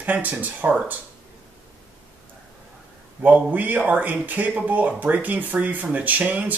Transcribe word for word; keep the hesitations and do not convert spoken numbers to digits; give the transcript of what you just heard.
Repentant heart. While we are incapable of breaking free from the chains